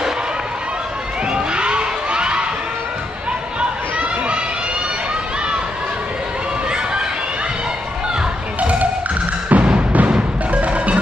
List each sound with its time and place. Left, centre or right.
1.3 s crowd: right
8.5 s music: right